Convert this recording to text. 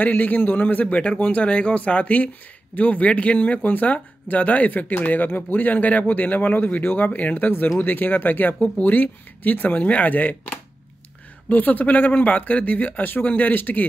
ली कि इन दोनों में से बेटर कौन सा रहेगा और साथ ही जो वेट गेन में कौन सा ज़्यादा इफेक्टिव रहेगा। तो मैं पूरी जानकारी आपको देने वाला हूँ, तो वीडियो को आप एंड तक ज़रूर देखिएगा ताकि आपको पूरी चीज़ समझ में आ जाए। दोस्तों सबसे पहले अगर अपन बात करें दिव्य अश्वगंधारिष्ट की,